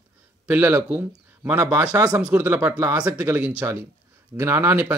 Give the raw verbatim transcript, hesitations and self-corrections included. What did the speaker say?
పిల్లలకు మన భాషా సంస్కృతుల పట్ల ఆసక్తి కలిగించాలి. జ్ఞానాన్ని.